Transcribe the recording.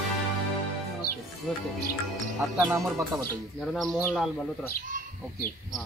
नमस्ते। नमस्ते। आपका नाम और पता बताइए। मेरा नाम मोहनलाल बलोत्रा। ओके। हाँ।